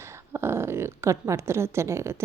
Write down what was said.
Cut ಮಾಡ್ತಾರೆ ತೆನೆ.